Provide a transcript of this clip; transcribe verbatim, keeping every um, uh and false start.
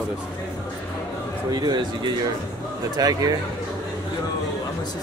This. So what you do is you get your the tag here. Yo, I'm gonna see.